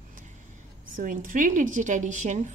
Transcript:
So in 3-digit addition,